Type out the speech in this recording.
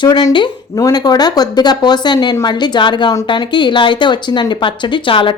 చూడండి, నూనె కూడా కొద్దిగా పోసాను నేను మళ్ళీ జారుగా ఉండటానికి. ఇలా అయితే వచ్చిందండి పచ్చడి, చాలా.